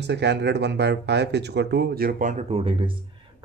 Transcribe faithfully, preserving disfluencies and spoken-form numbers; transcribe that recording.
Can rad one by five is equal to zero point two degrees.